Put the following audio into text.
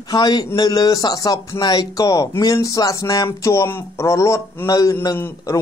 ហើយនៅលើសាកសពផ្នែកកមានស្លាកស្នាមជាំរលាត់នៅនឹងរ